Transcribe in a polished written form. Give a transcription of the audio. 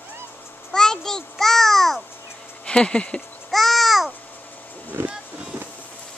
Ready, go! Go!